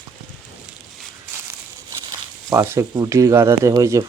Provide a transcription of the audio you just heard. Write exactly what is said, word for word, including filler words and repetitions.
পাশে কুটির গাদাতে হয়েছে।